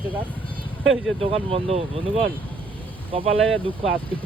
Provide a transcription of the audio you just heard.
এই যে দোকান বন্ধ বন্ধুগণ, কপালে দুঃখ আজকে।